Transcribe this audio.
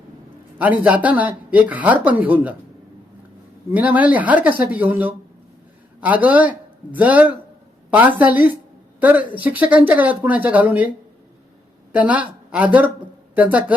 आणि जाताना एक हार पण घेऊन जा. मीना म्हणाली, हार कशासाठी घेऊन जाऊ? अगं, जर पास झालीस तर शिक्षकांच्या गळ्यात कुणाच्या घालून ये, त्यांना आदर त्यांचा कर.